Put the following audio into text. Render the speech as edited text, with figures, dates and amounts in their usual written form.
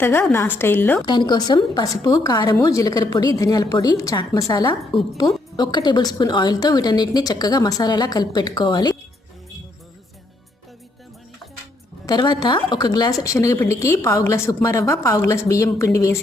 నా స్టైల్లో. దానికోసం పసుపు, కారము, జీలకర్ర పొడి, ధనియాల పొడి, చాట్ మసాలా, ఉప్పు, 1 టేబుల్ స్పూన్ ఆయిల్తో వీటన్నిటిని చక్కగా మసాలాలా కలిపి పెట్టుకోవాలి. తర్వాత ఒక గ్లాస్ శనగపిండికి పావు గ్లాస్ ఉప్మా రవ్వ, పావు గ్లాస్ బియ్యం పిండి వేసి.